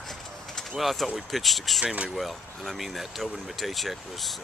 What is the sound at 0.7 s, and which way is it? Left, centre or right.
Speech, centre.